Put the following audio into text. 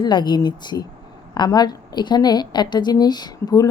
লাগিয়ে নিচ্ছি। আমার এখানে একটা জিনিস ভুল।